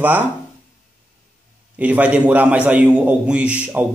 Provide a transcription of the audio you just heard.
Ele vai demorar mais aí alguns